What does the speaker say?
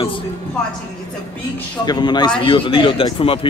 Give them a nice view of the Lido deck from up here.